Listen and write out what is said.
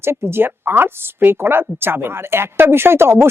PGR আর spray করা যাবে। আর একটা বিষয় তো অবশ্যই।